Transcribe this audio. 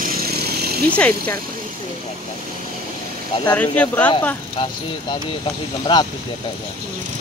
Bisa ya di charter gitu ya? Tarifnya berapa? Tadi kasih 600 DP-nya.